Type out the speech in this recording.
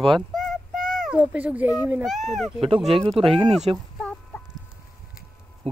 बाद वापस उग जाएगी बिना पौधे के। बेटा उग जाएगी तो रहेगी नीचे।